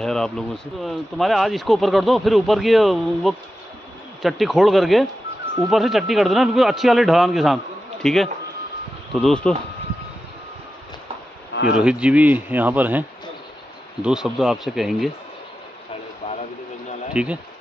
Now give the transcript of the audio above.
यार आप लोगों से। तुम्हारे आज इसको ऊपर कर दो, फिर ऊपर की वो चट्टी खोल करके ऊपर से चट्टी कर देना, बिल्कुल अच्छी वाली ढलान के साथ, ठीक है। तो दोस्तों ये रोहित जी भी यहाँ पर हैं, दो शब्द आपसे कहेंगे, ठीक है।